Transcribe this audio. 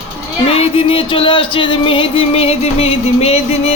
মেহেদি নিয়ে চলে আসছে, যে মেহেদি মেহেদি মেহেদি মেহেদি নিয়ে।